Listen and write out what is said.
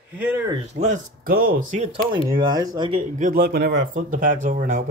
Hitters, let's go. See, I'm telling you guys, I get good luck whenever I flip the packs over and I open.